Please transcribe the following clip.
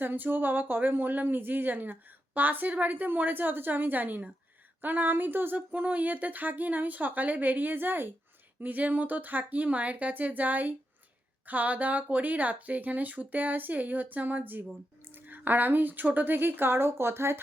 আমি ও বাবা কবে মরলাম নিজেই জানি না। পাশের বাড়িতে মরেছে অথচ আমি জানি না, কারণ আমি তো ওসব কোনো ইয়েতে থাকি না। আমি সকালে বেরিয়ে যাই, নিজের মতো থাকি, মায়ের কাছে যাই, খাওয়া দাওয়া করি, রাত্রে এখানে শুতে আসি, এই হচ্ছে আমার জীবন। আর আমি ছোটো থেকেই কারো কথায়।